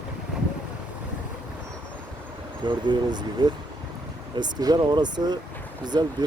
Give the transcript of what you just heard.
Gördüğünüz gibi. Eskiden orası güzel bir